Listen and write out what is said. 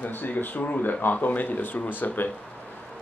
成是一个输入的啊，多媒体的输入设备。